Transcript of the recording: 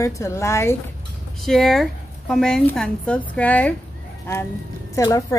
To like, share, comment, and subscribe, and tell a friend.